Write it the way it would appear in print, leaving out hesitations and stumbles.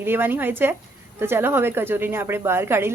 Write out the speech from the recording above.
લેવાની હોય છે. તો ચાલો, હવે કચોરીને આપણે બહાર કાઢી.